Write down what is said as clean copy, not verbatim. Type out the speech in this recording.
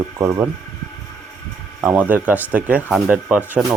করবেন। আমাদের কাছ থেকে 100%